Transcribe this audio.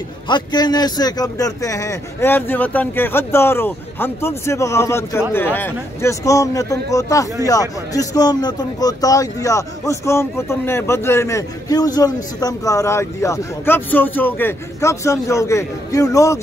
हक कहने से कब डरते हैं? ए अर्ज़ वतन के गद्दारो, हम तुमसे बगावत करते हैं। जिस कौम ने तुमको तख्त दिया, जिस कौम ने तुमको ताज दिया, उस कौम को तुमने बदले में क्यों जुल्म सितम का राज दिया? कब सोचोगे, कब समझोगे, क्यों लोग।